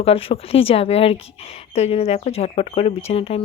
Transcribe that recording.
সকাল সকালই যাবে আর কি। তো ওই জন্য দেখো ঝটপট করে বিছানাটা আমি।